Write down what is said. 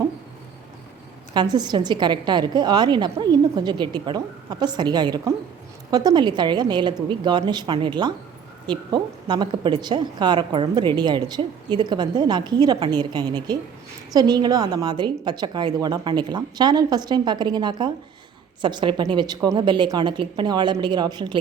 Consistency கரெக்டாக இருக்குது. ஆறின அப்புறம் இன்னும் கொஞ்சம் கெட்டிப்படும், அப்போ சரியாக இருக்கும். கொத்தமல்லி தழையை மேலே தூவி கார்னிஷ் பண்ணிடலாம். இப்போது நமக்கு பிடிச்ச காரக்குழம்பு ரெடி ஆகிடுச்சு. இதுக்கு வந்து நான் கீரை பண்ணியிருக்கேன் இன்றைக்கி. ஸோ நீங்களும் அந்த மாதிரி பச்சைக்காய் இது வேணால் பண்ணிக்கலாம். Channel first time பார்க்குறீங்கனாக்கா subscribe பண்ணி வச்சுக்கோங்க. பெல் ஐக்கானை கிளிக் பண்ணி ஆல் அப்படிங்கிற ஆப்ஷன் கிளிக்.